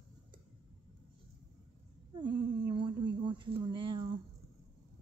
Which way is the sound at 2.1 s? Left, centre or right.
Centre.